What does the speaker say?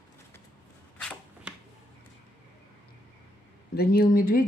Даниил Медведев.